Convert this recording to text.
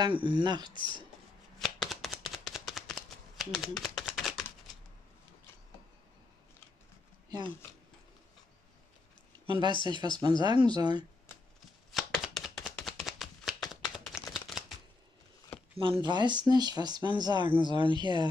Gedanken nachts. Ja. Man weiß nicht, was man sagen soll. Man weiß nicht, was man sagen soll. Hier.